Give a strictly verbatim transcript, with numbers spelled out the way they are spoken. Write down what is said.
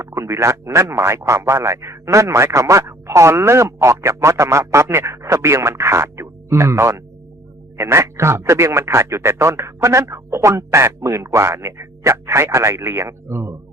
คุณวิระนั่นหมายความว่าอะไร นั่นหมายความว่าพอเริ่มออกจากมอตมะปั๊บเนี่ยเสบียงมันขาดอยู่แต่ต้น เห็นไหม ครับ เสบียงมันขาดอยู่แต่ต้น เพราะนั้นคนแปดหมื่นกว่าเนี่ยจะใช้อะไรเลี้ยง เออ